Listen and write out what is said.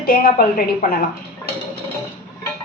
தேங்காய் பால் ரெடி பண்ணலாம்.